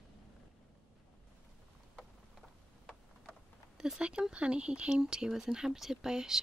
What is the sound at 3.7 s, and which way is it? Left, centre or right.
Speech, centre.